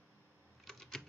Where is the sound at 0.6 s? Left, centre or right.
Centre.